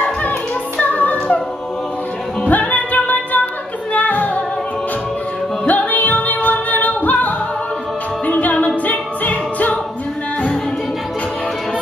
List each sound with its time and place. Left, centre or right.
0.7 s music: left
2.4 s music: left
5.7 s music: left